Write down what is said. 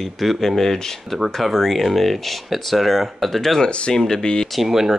The boot image, the recovery image, etc. There doesn't seem to be TeamWin